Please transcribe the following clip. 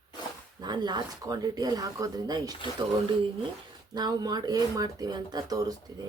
ನಾನು ಲಾರ್ಜ್ ಕ್ವಾಂಟಿಟಿಯಲ್ಲಿ ಹಾಕೋದ್ರಿಂದ ಇಷ್ಟು ತೊಗೊಂಡಿದ್ದೀನಿ. ನಾವು ಹೇಗೆ ಮಾಡ್ತೀವಿ ಅಂತ ತೋರಿಸ್ತಿದ್ದೀನಿ.